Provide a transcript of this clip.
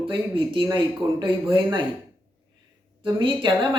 कोणतंही भीती नाही, कोणतंही भय नाही. तर मी त्याला.